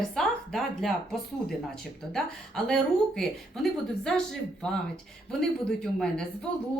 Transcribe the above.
Да, для посуди начебто, да? Але руки, вони будуть заживати, вони будуть у мене зволожені.